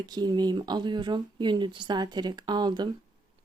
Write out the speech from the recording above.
İlmeğimi alıyorum. Yönünü düzelterek aldım.